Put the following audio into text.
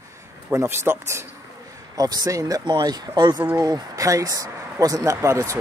When I've stopped, I've seen that my overall pace wasn't that bad at all.